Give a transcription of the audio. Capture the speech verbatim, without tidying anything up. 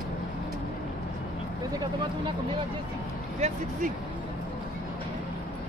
Jessica, tómate una comida, Jessica. Jessica.